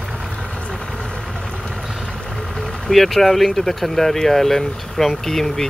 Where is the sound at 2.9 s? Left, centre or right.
Centre.